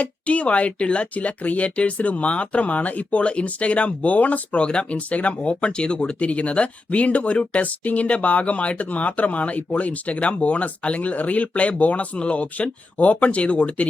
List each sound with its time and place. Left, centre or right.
0.0 s speech: left
4.6 s speech: left